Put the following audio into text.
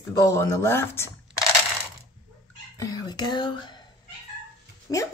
The bowl on the left. There we go. Yeah.